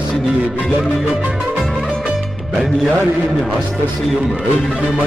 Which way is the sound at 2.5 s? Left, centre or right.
Centre.